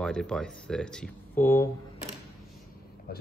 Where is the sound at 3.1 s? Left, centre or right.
Left.